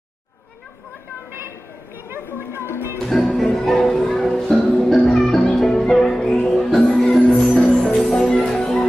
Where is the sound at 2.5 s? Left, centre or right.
Left.